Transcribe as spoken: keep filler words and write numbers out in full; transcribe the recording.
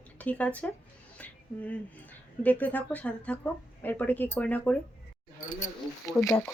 ঠিক আছে, দেখতে থাকো, সাথে থাকো, এরপরে কি করি না করি। তো দেখো।